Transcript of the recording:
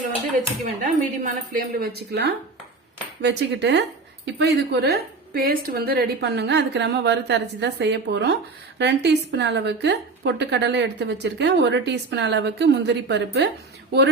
வந்து வச்சுக்க வேண்டாம், மீடியமான ஃப்ளேம்ல வச்சுக்கலாம். வச்சுக்கிட்டு இப்போ இதுக்கு ஒரு பேஸ்ட் வந்து ரெடி பண்ணுங்க. அதுக்கு நம்ம வறுத்து அரைச்சி தான் செய்ய போறோம். 2 டீஸ்பூன் அளவுக்கு பொட்டுக்கடலை எடுத்து வச்சிருக்கேன். 1 டீஸ்பூன் அளவுக்கு முந்திரி பருப்பு, 1